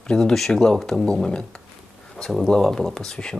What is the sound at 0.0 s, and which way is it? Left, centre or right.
Speech, centre.